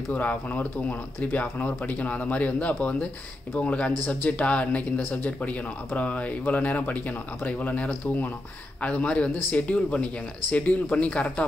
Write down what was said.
ஒரு of an hour தூங்கணும், திருப்பி of an hour படிக்கணும். அந்த மாதிரி வந்து அப்போ வந்து இப்போ உங்களுக்கு 5 சப்ஜெக்டாக, இன்றைக்கி இந்த சப்ஜெக்ட் படிக்கணும், அப்புறம் இவ்வளோ நேரம் படிக்கணும், அப்புறம் இவ்வளோ நேரம் தூங்கணும், அது மாதிரி வந்து ஷெட்யூல் பண்ணிக்கோங்க. ஷெட்யூல் பண்ணி கரெக்டாக.